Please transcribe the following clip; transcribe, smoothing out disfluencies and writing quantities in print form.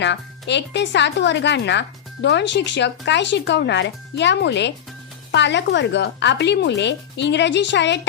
1 ते 7 वर्गांना दोन शिक्षक काय शिकवणार? यामुळे पालकवर्ग आपली मुले इंग्रजी शाळेत.